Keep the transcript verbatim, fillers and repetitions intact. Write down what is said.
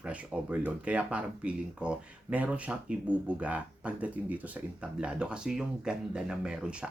Fresh Overload. Kaya parang feeling ko, meron siyang ibubuga pagdating dito sa entablado kasi yung ganda na meron siya.